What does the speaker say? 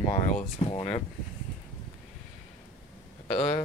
Miles on it.